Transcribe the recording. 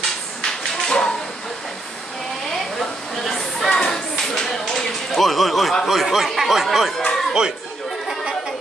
喂喂喂喂喂喂喂喂！